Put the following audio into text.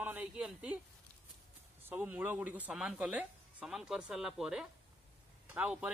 ନେଇକି ଏମିତି ସବୁ ମୂଳ ଗୁଡ଼ିକୁ ସମାନ କଲେ। ସମାନ କରିସାରିଲା ପରେ ତା ଉପରେ।